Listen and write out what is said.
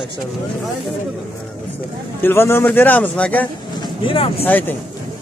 80 ming so'm. Telefon nomer beramizmi, aka? Beramiz. Ayting.